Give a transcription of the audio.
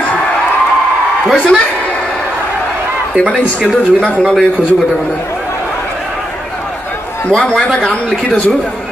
হৈছেনে? এই মানে স্কেলটো জুবিনা শুনালো এই সুযোগতে। মানে মই এটা গান লিখি থৈছোঁ।